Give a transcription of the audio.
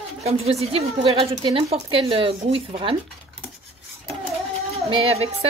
Comme je vous ai dit, vous pouvez rajouter n'importe quel goût i tebɣam. Mais avec ça,